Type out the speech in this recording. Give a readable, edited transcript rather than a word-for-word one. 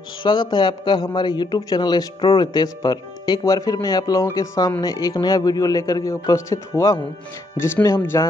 स्वागत है आपका हमारे YouTube channel astro Ritesh पर। एक बार फिर मैं आप लोगों के सामने एक नया वीडियो लेकर के उपस्थित हुआ हूं, जिसमें हम जान।